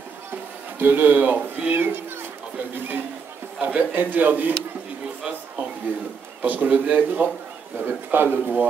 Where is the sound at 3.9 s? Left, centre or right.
Right.